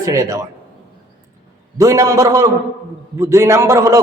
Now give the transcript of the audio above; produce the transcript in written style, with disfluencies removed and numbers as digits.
ছেড়ে দেওয়া। দুই নম্বর হলো।